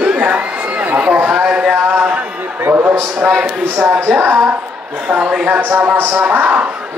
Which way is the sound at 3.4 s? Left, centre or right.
Right.